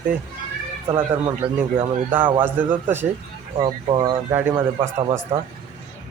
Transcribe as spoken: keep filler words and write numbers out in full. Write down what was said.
ते चला तर म्हटलं निघूया. म्हणजे दहा वाजले तर तसे ब गाडीमध्ये बसता बसता.